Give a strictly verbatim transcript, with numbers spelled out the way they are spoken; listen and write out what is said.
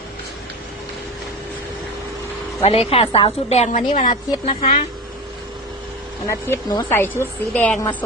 ไปเลยค่ะ สาวชุดแดงวันนี้วันอาทิตย์นะคะ วันอาทิตย์หนูใส่ชุดสีแดงมา